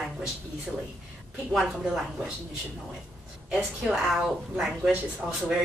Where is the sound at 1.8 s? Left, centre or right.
Centre.